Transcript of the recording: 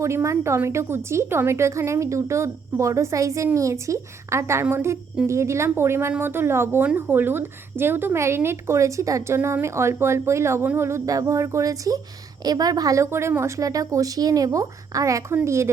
পরিমাণ টমেটো কুচি। টমেটো এখানে আমি দুটো বড় সাইজের নিয়েছি। আর তার মধ্যে দিয়ে দিলাম পরিমাণ মতো লবণ, হলুদ। যেহেতু ম্যারিনেট করেছি তার জন্য আমি অল্প অল্পই লবণ হলুদ ব্যবহার করেছি। এবার ভালো করে মশলাটা কষিয়ে নেব। আর এখন দিয়ে দেব।